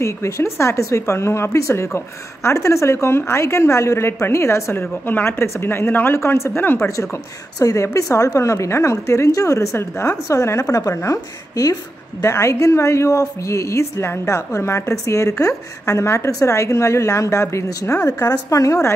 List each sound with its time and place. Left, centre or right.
0.0 s a woman's voice: left
4.7 s speech: left
6.1 s a woman's voice: left
7.5 s a woman's voice: left
10.0 s a woman's voice: left
12.2 s a woman's voice: left
18.0 s a woman's voice: left